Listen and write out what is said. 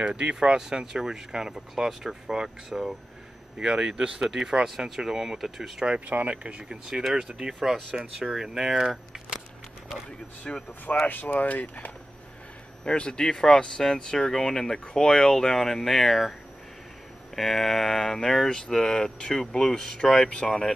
A defrost sensor, which is kind of a clusterfuck. So you gotta, this is the defrost sensor, the one with the two stripes on it, because you can see there's the defrost sensor in there. I don't know if you can see with the flashlight. There's the defrost sensor going in the coil down in there, and there's the two blue stripes on it.